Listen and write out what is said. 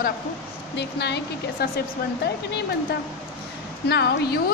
और आपको देखना है कि कैसा शेप्स बनता है कि नहीं बनता। Now use.